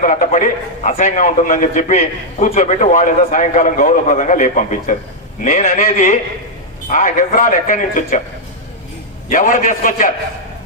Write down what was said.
అడ్డపడి అసహ్యంగా ఉంటుందని చెప్పి కూర్చోబెట్టి వాళ్ళు ఏదో సాయంకాలం గౌరవప్రదంగా లేపి పంపించారు. నేననేది ఆ హిజ్రాలు ఎక్కడి నుంచి వచ్చారు, ఎవరు తీసుకొచ్చారు?